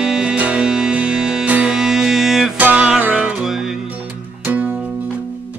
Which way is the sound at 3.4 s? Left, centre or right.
Centre.